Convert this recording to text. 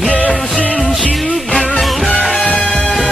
Since you girl.